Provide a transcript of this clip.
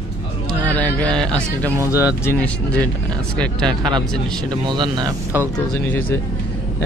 আর আজকে একটা মজার জিনিস, যে আজকে একটা খারাপ জিনিস, সেটা মজার না, ফালতু জিনিস হয়েছে।